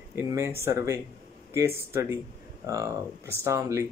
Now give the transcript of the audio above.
इनमें सर्वे, case study, प्रश्नावली।